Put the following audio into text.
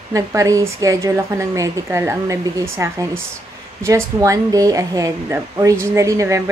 Nagpa-reschedule ako ng medical. Ang nabigay sa akin is just one day ahead. Originally, November